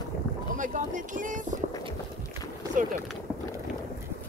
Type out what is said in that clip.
Oh my god, it lives! Sort of.